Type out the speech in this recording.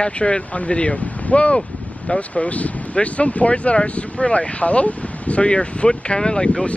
Capture it on video. Whoa, that was close. There's some parts that are super like hollow, so your foot kind of like goes